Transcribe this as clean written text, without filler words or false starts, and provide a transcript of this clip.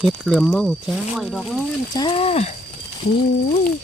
เห็ดเหลือมม่องจ้า อ้อยดอกงามจ้า อุ้ย